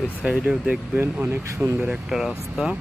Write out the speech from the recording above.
এই সাইডেও দেখবেন অনেক সুন্দর একটা রাস্তা।